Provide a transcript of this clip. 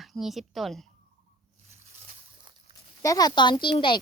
20 ต้น แต่ถ้าตอนกิ่งได้